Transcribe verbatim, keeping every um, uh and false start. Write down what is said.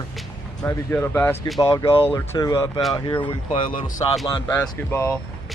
Maybe get a basketball goal or two up out here. We can play a little sideline basketball.